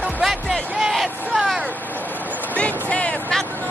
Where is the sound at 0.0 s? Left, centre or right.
Centre.